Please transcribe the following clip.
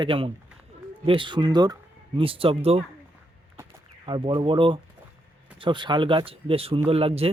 কেমন বেশ সুন্দর, নিস্তব্ধ, আর বড় বড় সব শাল গাছ, বেশ সুন্দর লাগছে।